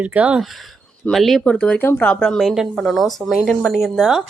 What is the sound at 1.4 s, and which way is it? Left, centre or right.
Speech, centre.